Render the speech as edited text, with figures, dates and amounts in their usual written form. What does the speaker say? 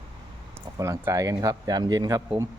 ออกกำลังกายกันครับ ยามเย็นครับผม